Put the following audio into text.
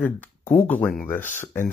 Googling this and